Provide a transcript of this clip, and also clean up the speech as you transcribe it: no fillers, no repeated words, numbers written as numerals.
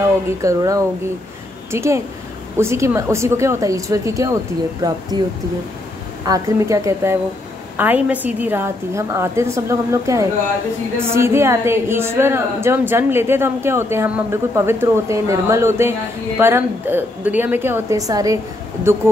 होगी, करुणा होगी, ठीक है। उसी को क्या होता है, ईश्वर की क्या होती है, प्राप्ति होती है। आखिर में क्या कहता है वो, आई मैं सीधी राह थी। हम आते तो सब लोग, हम लोग क्या है, सीधे आते हैं। ईश्वर, जब हम जन्म लेते हैं तो हम क्या होते हैं, हम बिल्कुल पवित्र होते हैं, निर्मल होते हैं, पर हम दुनिया में क्या होते हैं, सारे दुखों।